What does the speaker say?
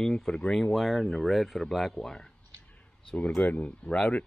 For the green wire and the red for the black wire. So we're going to go ahead and route it.